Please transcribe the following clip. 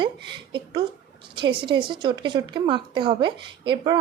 একটু ঠেসে ঠেসে চটকে চটকে মাখতে হবে। এরপর।